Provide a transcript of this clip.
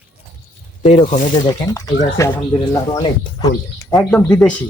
তো এইরকম এই যে দেখেন, এই গাছে আলহামদুলিল্লাহ আরো অনেক ফুল, একদম বিদেশি।